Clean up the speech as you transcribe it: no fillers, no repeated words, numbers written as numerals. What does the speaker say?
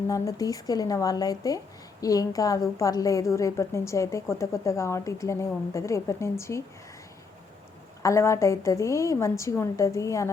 నన్ను తీసుకెళ్ళిన వాళ్ళైతే ఏం కాదు పర్లేదు, రేపటి నుంచి అయితే కొత్త కొత్త కాబట్టి ఇట్లనే ఉంటుంది, రేపటి నుంచి అలవాటు అవుతుంది, మంచిగా ఉంటుంది అని.